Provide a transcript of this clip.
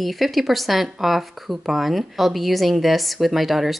The 50% off coupon. I'll be using this with my daughter's